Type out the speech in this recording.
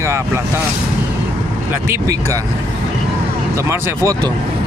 Aplastada. La típica, tomarse foto.